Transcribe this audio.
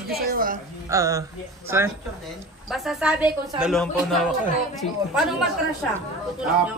Ah, sir. Basta sabi kung saan. Dalawang paunawa ko eh. Paano matras siya? Tutulak niyo.